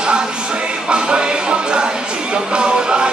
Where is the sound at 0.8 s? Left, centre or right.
Right.